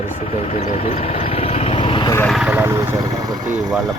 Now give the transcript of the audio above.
పరిస్థితి అయితే లేదు. ఎందుకంటే వాళ్ళు పొలాలు వేశారు కాబట్టి వాళ్ళ.